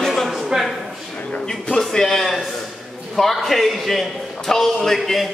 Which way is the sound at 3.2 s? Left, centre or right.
Centre.